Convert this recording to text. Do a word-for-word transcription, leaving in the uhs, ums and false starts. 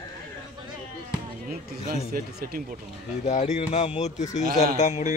மூர்த்தி தான் set setting போட்டுருணும். இதை அடிக்கணும்னா மூர்த்தி Suji sir தான் முடியும்.